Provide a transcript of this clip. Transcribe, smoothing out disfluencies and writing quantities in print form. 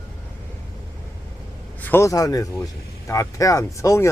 서산에서 오신, 아, 태안,